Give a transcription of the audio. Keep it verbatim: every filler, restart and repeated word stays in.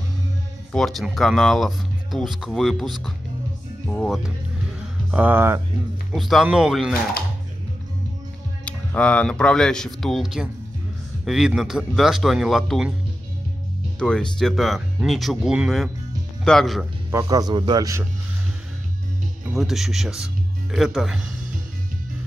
Портинг каналов, впуск, выпуск. Вот. А, установлены а, направляющие втулки. Видно, да, что они латунь. То есть это не чугунные. Также показываю дальше. Вытащу сейчас. Это.